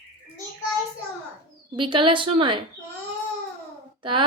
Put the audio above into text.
বিকাল সময়। বিকালের সময়? তা।